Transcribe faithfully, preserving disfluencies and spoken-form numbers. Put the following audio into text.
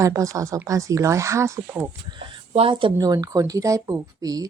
พ.ศ. สองพันสี่ร้อยห้าสิบหก ว่าจำนวนคนที่ได้ปลูกฝี